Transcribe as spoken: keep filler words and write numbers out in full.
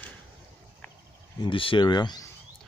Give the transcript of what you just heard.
In this area.